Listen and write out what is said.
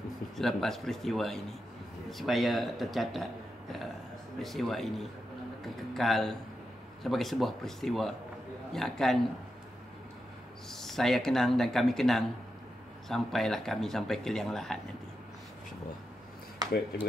Selepas peristiwa ini, supaya tercatat peristiwa ini akan kekal sebagai sebuah peristiwa yang akan saya kenang dan kami kenang sampailah kami sampai ke liang lahat nanti. InsyaAllah. Baik, terima.